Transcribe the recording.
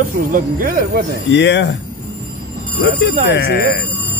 This was looking good, wasn't it? Yeah. Look at that.